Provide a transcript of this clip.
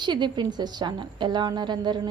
ఇది princess channel. ఎలా ఉన్నారు అందరూ?